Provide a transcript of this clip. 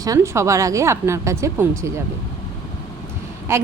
সবার আগে আপনার কাছে পৌঁছে যাবে।